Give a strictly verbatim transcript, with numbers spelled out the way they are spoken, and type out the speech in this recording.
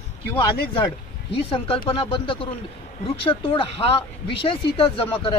किंवा अनेक झाड ही संकल्पना बंद करून वृक्षतोड हा विषयच इथं जमा करायला.